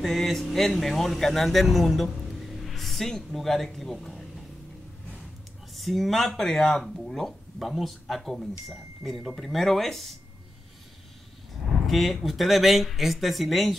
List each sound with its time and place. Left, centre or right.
0.0 s speech: centre
5.8 s speech: centre
11.8 s speech: centre